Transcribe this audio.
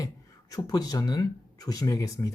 숏 포지션은 조심해야겠습니다.